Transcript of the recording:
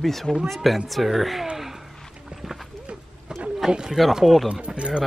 He's holding Spencer. Oh, you gotta hold him. You gotta.